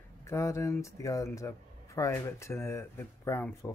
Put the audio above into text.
Gardens. The gardens are private to the ground floor.